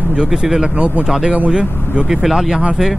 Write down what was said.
जो कि सीधे लखनऊ पहुंचा देगा मुझे, जो कि फ़िलहाल यहाँ से।